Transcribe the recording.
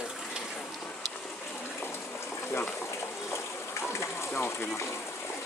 这样 OK 吗？